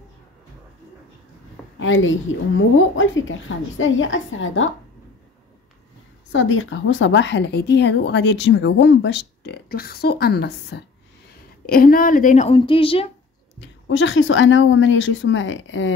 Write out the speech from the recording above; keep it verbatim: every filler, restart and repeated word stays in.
عليه أمه. والفكرة الخامسة هي أسعد صديقه صباح العيد. هادو غادي تجمعوهم باش تلخصوا النص. هنا لدينا أنتج. أشخص أنا ومن يجلس مع.